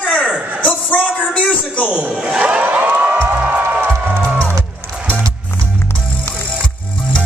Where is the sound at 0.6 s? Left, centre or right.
Left.